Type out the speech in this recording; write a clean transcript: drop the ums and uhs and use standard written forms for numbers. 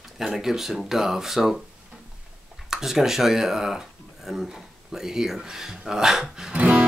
And a Gibson Dove. So I'm just going to show you and let you hear.